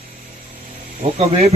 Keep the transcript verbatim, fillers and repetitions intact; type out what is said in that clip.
ఒకవైపు.